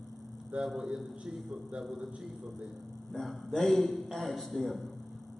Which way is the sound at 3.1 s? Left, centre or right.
Centre.